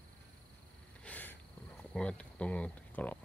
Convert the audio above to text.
こうやって子供の時から。